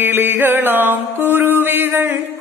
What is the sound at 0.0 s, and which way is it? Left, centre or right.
Music, right.